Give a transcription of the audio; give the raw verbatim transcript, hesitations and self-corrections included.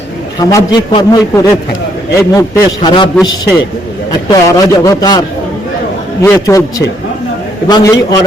সামাজিক কর্মই করে থাকি। এই মুহূর্তে সারা বিশ্বে একটা অরাজকতার ইয়ে চলছে এবং এই।